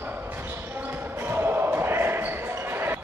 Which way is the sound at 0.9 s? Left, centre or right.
Right.